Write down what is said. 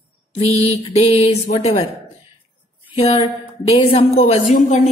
Week, days, whatever. Here days हमको assume करने।